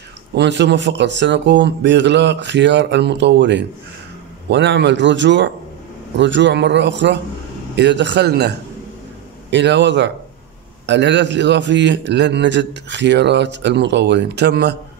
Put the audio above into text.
ومن ثم فقط سنقوم بإغلاق خيار المطورين ونعمل رجوع مرة أخرى. إذا دخلنا إلى وضع الإعدادات الإضافية لن نجد خيارات المطورين. تم.